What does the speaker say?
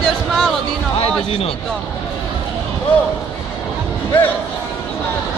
Još malo, Dino, možeš Ajde, Dino. Ti to.